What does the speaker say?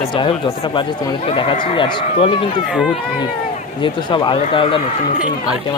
যাই হোক, যতটা পারছি তোমাদেরকে দেখাচ্ছি। আর স্টলে কিন্তু বহুত ভিড়, যেহেতু সব আলাদা আলাদা নতুন নতুন আইটেম।